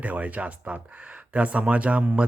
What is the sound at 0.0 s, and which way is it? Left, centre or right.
Speech, right.